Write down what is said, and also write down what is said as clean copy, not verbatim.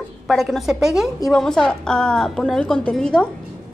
Para que no se pegue, y vamos a poner el contenido.